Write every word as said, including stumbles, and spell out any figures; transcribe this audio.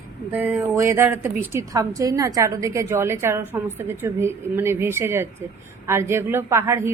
Weather তো বৃষ্টি থামছেই না, চারোদিকে জলে চারো সমস্ত কিছু মানে ভেসে যাচ্ছে। আর যেগুলো পাহাড়।